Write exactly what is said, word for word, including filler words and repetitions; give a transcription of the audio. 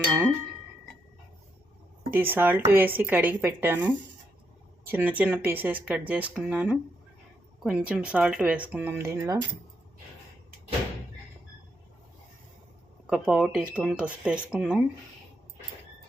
ఇది సాల్ట్ వేసి కడిగి పెట్టాను. చిన్న చిన్న పీసెస్ కట్ చేసుకున్నాను. కొంచెం సాల్ట్ వేసుకుందాం దీనిలో. ఒక పావు టీ స్పూన్ పసుపు వేసుకుందాం.